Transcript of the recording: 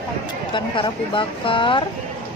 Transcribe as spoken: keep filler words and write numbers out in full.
Ikan karapu bakar.